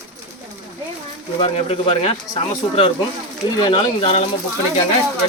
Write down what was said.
இங்கே பாருங்க, எப்படி இருக்கு பாருங்க. செம சூப்பராக இருக்கும். இது வேணாலும் இங்கே தாராளமாக புக் பண்ணிக்காங்க.